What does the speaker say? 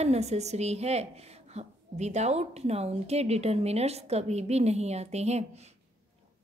Necessary है। Without noun के determiners कभी भी नहीं आते हैं।